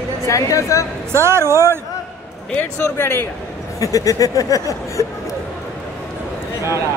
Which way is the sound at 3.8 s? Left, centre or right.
Left.